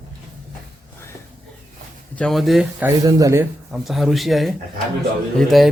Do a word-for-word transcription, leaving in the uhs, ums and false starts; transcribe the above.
याच्यामध्ये काही जण झाले. आमचा हा ऋषी आहे, ह्याची तयारी.